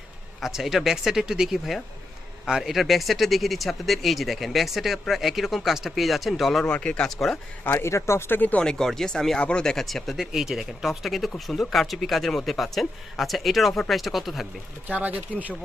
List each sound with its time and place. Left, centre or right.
0.4 s speech: centre
6.7 s speech: centre
7.1 s speech: centre
7.6 s speech: left
8.4 s speech: left
8.6 s speech: centre
14.8 s speech: right